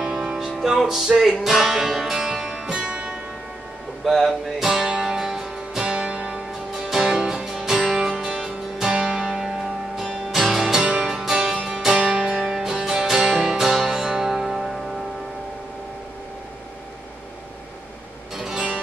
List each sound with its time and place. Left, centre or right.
0.0 s music: centre
1.4 s speech: centre
2.2 s music: centre
2.7 s music: right
4.0 s music: centre
5.9 s music: right
6.7 s music: centre
8.9 s music: right
9.2 s music: centre
18.3 s music: centre